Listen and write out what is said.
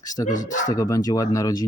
Z tego będzie ładna rodzina.